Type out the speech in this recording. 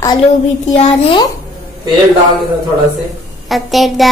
आलू भी तैयार है। तेल डाल देना थोड़ा से। अब तेल।